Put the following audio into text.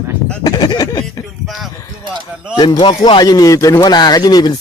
เป็นพ่อครัวอยู่นี่เป็นหัวหน้ากันอยู่นี่เป็น